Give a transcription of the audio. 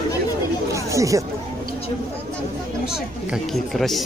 Нет. Какие красивые.